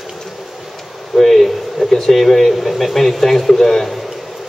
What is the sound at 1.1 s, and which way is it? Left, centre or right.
A man's voice, centre.